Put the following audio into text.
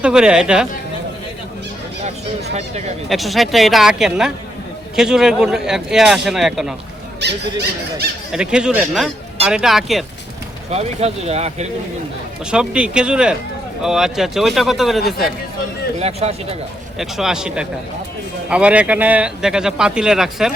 কত করে এটা? 160 টাকা। এটা আখের না খেজুরের গুড়? এ আসে না এখনো। এটা খেজুরের না? আর এটা আখের? সবই খেজুর, আখের কোনো গুণ নাই। সবটি খেজুরের। ও আচ্ছা আচ্ছা, ওইটা কত করে দিচ্ছেন? 180 টাকা। 180 টাকা। আবার এখানে দেখা যায় পাতিলে রাখছেন।